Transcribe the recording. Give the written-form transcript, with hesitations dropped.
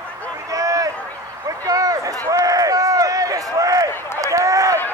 Again! Quicker! This way! This way! Again!